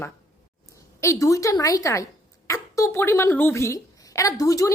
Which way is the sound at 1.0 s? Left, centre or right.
Left.